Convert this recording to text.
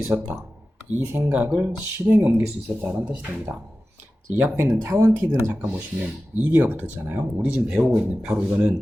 있었다. 이 생각을 실행에 옮길 수 있었다라는 뜻이 됩니다. 이 앞에 있는 talented는 잠깐 보시면 ed가 붙었잖아요. 우리 지금 배우고 있는 바로 이거는.